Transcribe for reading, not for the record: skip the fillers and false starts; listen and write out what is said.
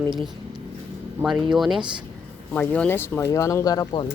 Moriones, Moriones, Marionong Garapon.